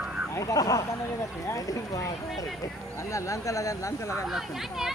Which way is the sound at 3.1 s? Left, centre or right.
Left.